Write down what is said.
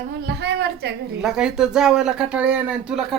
म्हणलं हाय वरच्या घरी. लका इथं जावायला कटाळ याय नाही तुला.